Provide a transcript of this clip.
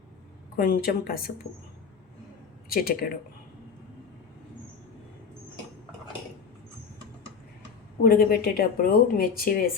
కొంచెం పసుపు చిటికెడు. ఉడకబెట్టేటప్పుడు మిర్చి వేసి.